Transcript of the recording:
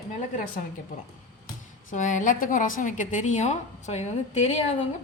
மிளகு ரசம் வைக்க போகிறோம். ஸோ எல்லாத்துக்கும் ரசம் வைக்க தெரியும். ஸோ இது வந்து தெரியாதவங்க.